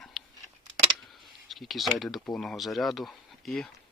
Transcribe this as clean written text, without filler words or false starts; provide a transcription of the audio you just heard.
Скільки зайде до повного заряду і.